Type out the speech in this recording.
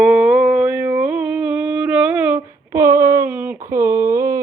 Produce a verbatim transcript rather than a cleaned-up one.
ময়ূর পঙ্খ।